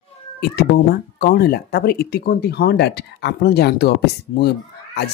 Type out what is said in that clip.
ଇତି ବୋଉମା, କ'ଣ ହେଲା? ତାପରେ ଇତି କୁହନ୍ତି, ହଁ ଡାଡ୍, ଆପଣ ଯାଆନ୍ତୁ ଅଫିସ୍, ମୁଁ ଆଜି।